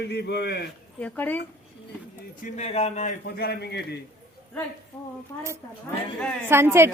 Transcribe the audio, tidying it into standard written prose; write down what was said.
ఎక్కడి? చిన్న కానా పొద్దుగాల మింగేటి. సన్సెట్.